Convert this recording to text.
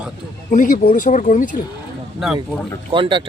উনি কি পৌরসভার কর্মী ছিলেন? না। কন্ট্রাক্টর।